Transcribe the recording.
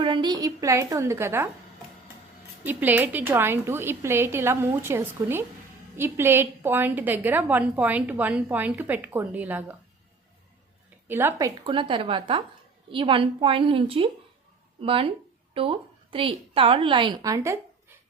చూడండి, ఈ ప్లేట్ ఉంది కదా, ఈ ప్లేట్ జాయింట్, ఈ ప్లేట్ ఇలా మూవ్ చేసుకుని ఈ ప్లేట్ పాయింట్ దగ్గర 1 పాయింట్ 1 పాయింట్కి పెట్టుకోండి. ఇలాగా ఇలా పెట్టుకున్న తర్వాత ఈ 1 పాయింట్ నుంచి 1 2 3 థర్డ్ లైన్ అంటే.